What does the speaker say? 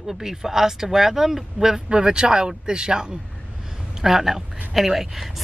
It would be for us to wear them with a child this young. I don't know. Anyway,